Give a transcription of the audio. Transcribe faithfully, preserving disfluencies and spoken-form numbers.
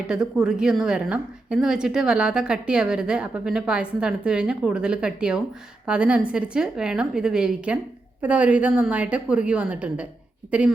അത് കുറുകി ഒന്ന് വരണം എന്ന് വെച്ചിട്ട് വല്ലാതെ കട്ടിയാവരുത്. അപ്പോൾ പിന്നെ പായസം തണുത്ത് കഴിഞ്ഞാൽ കൂടുതൽ കട്ടിയാവും. അപ്പോൾ അതിനനുസരിച്ച് വേണം ഇത് വേവിക്കാൻ. ഇപ്പോൾ ഇത് ഒരുവിധം നന്നായിട്ട് കുറുകി വന്നിട്ടുണ്ട്. ഇത്രയും.